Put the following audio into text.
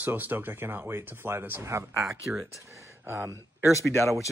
So stoked. I cannot wait to fly this and have accurate airspeed data, which